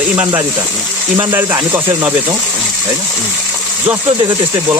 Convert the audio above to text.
इमान्दारिता हामी कसैले नबेचौँ, होइन, जस्तो देख्यो त्यस्तै बोलाउँ।